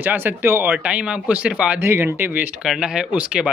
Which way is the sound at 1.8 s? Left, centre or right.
Right.